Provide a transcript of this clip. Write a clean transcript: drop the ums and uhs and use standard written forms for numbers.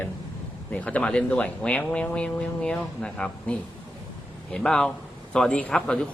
นี่เขาจะมาเล่นด้วยแววแววแววแววแววนะครับ นี่ เห็นเปล่าสวัสดีครับสวัสดี